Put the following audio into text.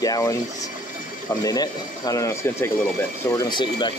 Gallons a minute. I don't know, it's gonna take a little bit. So we're gonna sit you back.